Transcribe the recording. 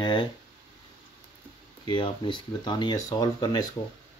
है कि आपने इसकी बतानी है, सॉल्व करना है इसको।